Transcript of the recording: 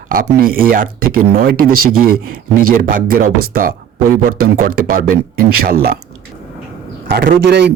আপনি এই 8 থেকে 9টি দেশে গিয়ে নিজের ভাগ্যের অবস্থা পরিবর্তন করতে পারবেন ইনশাল্লাহ। 18 জুলাই।